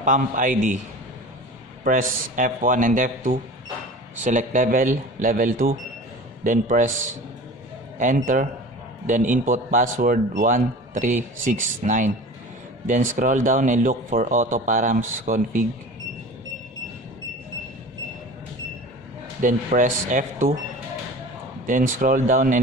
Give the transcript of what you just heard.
Pump ID. Press F1 and F2, select level, level 2, then press enter, then input password 1369. Then scroll down and look for auto params config. Then press F2, then scroll down and